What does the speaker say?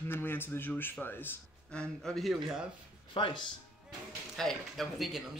And then we enter the zhuzh phase. And over here we have face. Hey, I'm thinking, I'm